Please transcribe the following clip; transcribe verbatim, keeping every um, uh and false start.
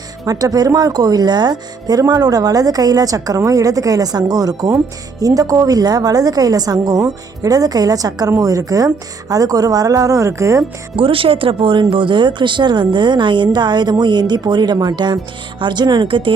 மற்ற பெருமாள் கோவிலில் பெருமாளோட வலது கையில் சக்கரமும் இடது கையில் சங்கம் இருக்கும். இந்த கோவிலில் வலது கையில் சங்கம், இடது கையில் சக்கரமும் இருக்குது. அதுக்கு ஒரு வரலாறும் இருக்குது. குருஷேத்திர போரின் போது கிருஷ்ணர் வந்து நான் எந்த ஆயுதமும் ஏந்தி போரிட மாட்டேன், அர்ஜுனனுக்கு.